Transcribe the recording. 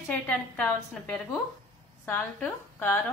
చేయటానికి కావాల్సిన పెరుగు, సాల్ట్, కారం.